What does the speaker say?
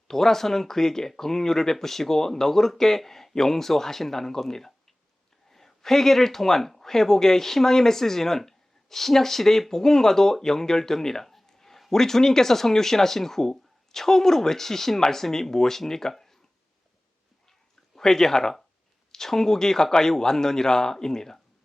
돌아서는 그에게 긍휼을 베푸시고 너그럽게 용서하신다는 겁니다. 회개를 통한 회복의 희망의 메시지는 신약시대의 복음과도 연결됩니다. 우리 주님께서 성육신하신 후 처음으로 외치신 말씀이 무엇입니까? 회개하라. 천국이 가까이 왔느니라 입니다.